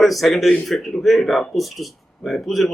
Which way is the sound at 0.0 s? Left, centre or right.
Centre.